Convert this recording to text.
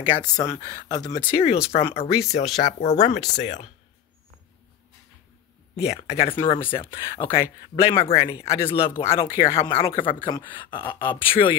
I got some of the materials from a resale shop or a rummage sale. Yeah, I got it from the rummage sale. Okay, blame my granny. I just love going. I don't care how much. I don't care if I become a trillion.